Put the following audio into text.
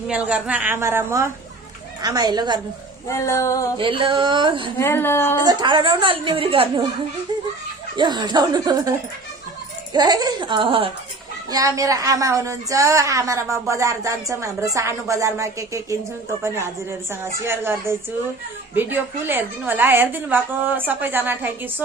मेल गर्न आमा र म। आमा हेलो गर्नु। Hello. Hello. Hello. यसो ठाडो हटाउनु, अलिक निहुरी गर्नु, यो हटाउनु। यहाँ मेरो आमा हुनुहुन्छ। आमा र म बजार जान्छौँ। हाम्रो सानो बजारमा के के किन्छौँ त्यो पनि हजुरहरूसँग सेयर गर्दैछु। भिडियो फुल हेरिदिनु होला। हेरिदिनु भएको सबैजना thank you so.